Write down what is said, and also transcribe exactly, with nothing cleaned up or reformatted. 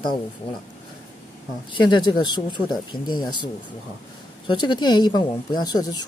到五伏了，啊，现在这个输出的平电压是五伏哈，所以这个电压一般我们不要设置。